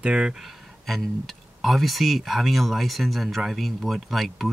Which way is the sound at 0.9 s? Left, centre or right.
Centre.